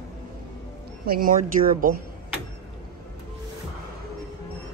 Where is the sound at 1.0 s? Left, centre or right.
Right.